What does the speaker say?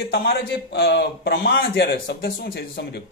તમારે જે પ્રમાણ, જ્યારે શબ્દ શું છે સમજો.